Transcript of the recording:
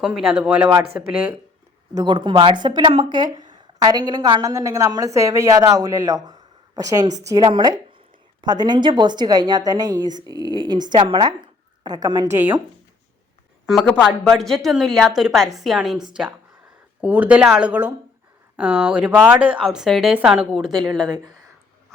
പിന്നെ അതുപോലെ വാട്സപ്പിൽ ഇത് കൊടുക്കും. വാട്സപ്പിൽ നമുക്ക് ആരെങ്കിലും കാണണമെന്നുണ്ടെങ്കിൽ നമ്മൾ സേവ് ചെയ്യാതെ ആവില്ലല്ലോ. പക്ഷേ ഇൻസ്റ്റയിൽ നമ്മൾ 15 പോസ്റ്റ് കഴിഞ്ഞാൽ തന്നെ ഈ ഇൻസ്റ്റ നമ്മളെ റെക്കമെൻഡ് ചെയ്യും. നമുക്ക് ബഡ്ജറ്റൊന്നും ഇല്ലാത്തൊരു പരസ്യമാണ് ഇൻസ്റ്റ. കൂടുതൽ ആളുകളും ഒരുപാട് ഔട്ട്സൈഡേഴ്സാണ് കൂടുതലുള്ളത്.